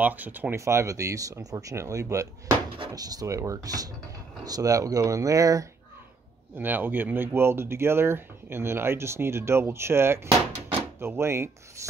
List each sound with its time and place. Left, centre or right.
0.0 s speech: right
0.6 s speech: right
6.5 s speech: right